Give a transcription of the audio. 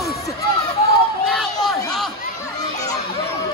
That one, huh?